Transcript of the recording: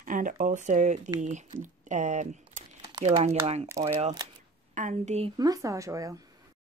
And also the ylang ylang oil and the massage oil.